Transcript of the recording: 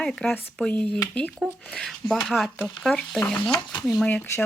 Якраз по її віку багато картинок. І ми, якщо